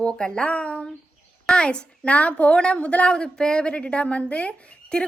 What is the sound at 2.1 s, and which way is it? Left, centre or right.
Speech, left.